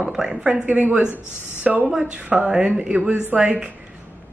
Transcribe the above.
On the plane. Friendsgiving was so much fun. It was like